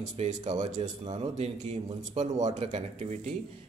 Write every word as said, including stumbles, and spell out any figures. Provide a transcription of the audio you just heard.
Space cover చేస్తున్నాను. దీనికి municipal water connectivity.